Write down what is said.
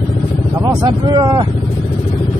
Avance un peu.